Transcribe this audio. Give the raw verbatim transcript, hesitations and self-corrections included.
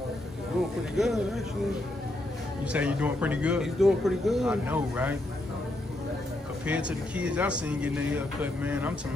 Doing pretty good, actually. You say you're doing pretty good? He's doing pretty good. I know, right? Compared to the kids I seen getting their hair cut, man, I'm talking.